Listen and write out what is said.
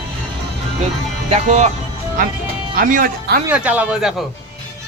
তো দেখো, আমিও চালাবো, দেখো।